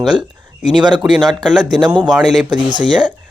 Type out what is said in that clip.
இனி வரக்கூடிய நாட்களில் தினமும் வானிலை பதிவு செய்ய.